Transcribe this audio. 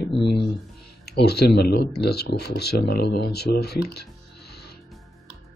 Or thermal load. Let's go for thermal load on solar field.